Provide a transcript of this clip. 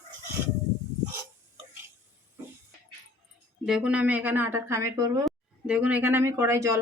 দেখুন আমি এখানে আটার খামির করব। দেখুন এখানে আমি কড়াই জল।